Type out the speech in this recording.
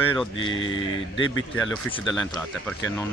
Di debiti alle uffici delle entrate, perché non